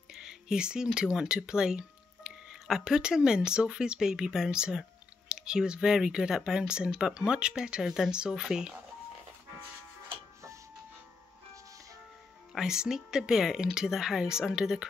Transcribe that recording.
He seemed to want to play. I put him in Sophie's baby bouncer. He was very good at bouncing, but much better than Sophie. I sneaked the bear into the house under the